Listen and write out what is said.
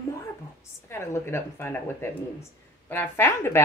Marbles. I gotta look it up and find out what that means. But I found about